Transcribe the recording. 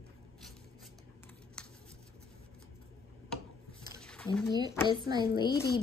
And here is my lady.